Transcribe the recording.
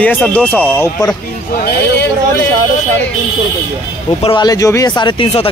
ये सब 200, ऊपर 350 रुपये। ऊपर वाले जो भी है 350 तक।